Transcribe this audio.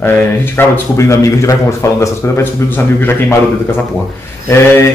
A gente acaba descobrindo amigos, a gente vai falando dessas coisas, vai descobrindo os amigos que já queimaram o dedo com essa porra.